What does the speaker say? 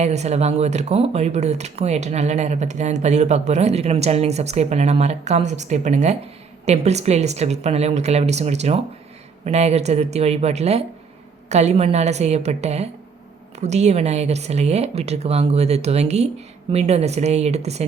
விநாயகர் சிலை வாங்குவதற்கும் வழிபடுவதற்கும் ஏற்ற நல்ல நேரம் பற்றி தான் இந்த பதிவில் பார்க்க போகிறோம். இதுக்கு நம்ம சேனல் நீங்கள் சப்ஸ்கிரைப் பண்ணலைன்னா மறக்காமல் சப்ஸ்கிரைப் பண்ணுங்கள். டெம்பிள்ஸ் பிளேலிஸ்ட்டில் கிளிக் பண்ணாலே உங்களுக்கு எல்லா வீடியோஸும் கிடச்சிரும். விநாயகர் சதுர்த்தி வழிபாட்டில் களிமண்ணால் செய்யப்பட்ட புதிய விநாயகர் சிலையை வீட்டிற்கு வாங்குவது துவங்கி மீண்டும் அந்த சிலையை எடுத்து